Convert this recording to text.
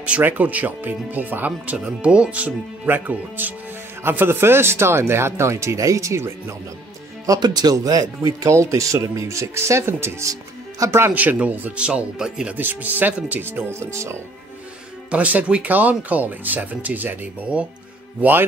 Record shop in Wolverhampton and bought some records. And for the first time, they had 1980 written on them. Up until then, we'd called this sort of music 70s. A branch of Northern Soul, but, you know, this was 70s Northern Soul. But I said, we can't call it 70s anymore. Why